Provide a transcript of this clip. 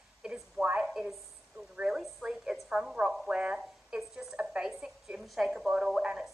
It is white, it is really sleek, it's from Rocware. It's just a basic gym shaker bottle and it's